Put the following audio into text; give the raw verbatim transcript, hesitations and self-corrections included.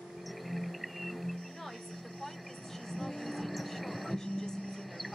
No, it's, the point is she's not using her shoulder, she's just using her.